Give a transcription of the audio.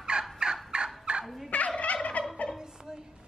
Are you Seriously?